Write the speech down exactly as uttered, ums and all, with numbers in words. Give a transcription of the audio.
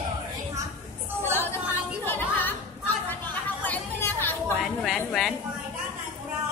เราจะพาเพื่อนนะคะพาทางนี้นะคะแว้นไปเลยค่ะ แหวนแหวนแหวน ด้านในของเรา